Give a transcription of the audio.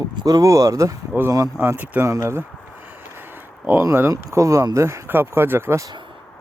Grubu vardı o zaman antik dönemlerde. Onların kullandığı kapkacaklar.